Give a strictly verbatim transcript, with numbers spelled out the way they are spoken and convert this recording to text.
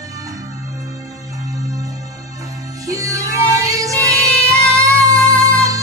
You raise me up.